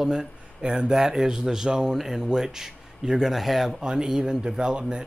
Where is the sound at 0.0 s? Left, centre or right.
Centre.